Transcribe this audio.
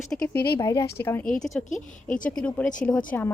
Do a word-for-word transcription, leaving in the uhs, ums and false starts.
থেকে ফিরেই বাইরে আসছি, কারণ এই যে চকি, এই চকির উপরে ছিল হচ্ছে আমার।